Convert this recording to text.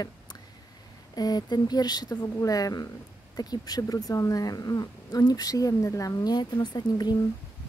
Ten pierwszy to w ogóle taki przybrudzony, no nieprzyjemny dla mnie. Ten ostatni Grimm.